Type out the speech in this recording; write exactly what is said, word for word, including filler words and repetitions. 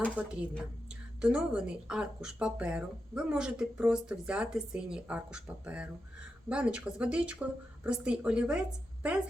Нам потрібно тонований аркуш паперу. Ви можете просто взяти синій аркуш паперу, баночка з водичкою, простий олівець, пензлик.